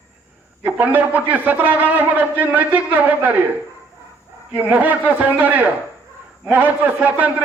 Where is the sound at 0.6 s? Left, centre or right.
Right.